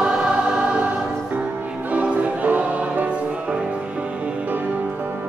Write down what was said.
Because the Lord is mighty.